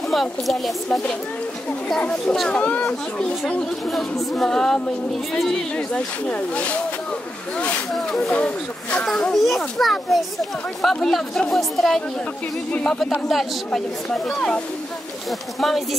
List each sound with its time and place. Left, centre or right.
0.1 s a child's voice: centre
2.6 s speech: centre
3.9 s a child's voice: centre
7.9 s a child's voice: centre
8.3 s a child's voice: centre